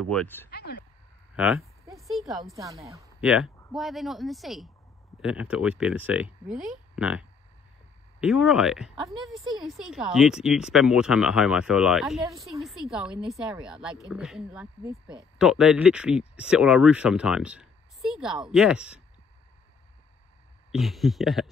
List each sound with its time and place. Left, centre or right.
0.0 s speech: centre
0.5 s speech: left
1.3 s a woman's voice: centre
20.7 s speech: centre